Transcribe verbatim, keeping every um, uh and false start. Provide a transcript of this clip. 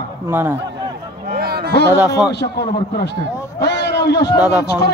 Mana. Dadaxon Dadaxon.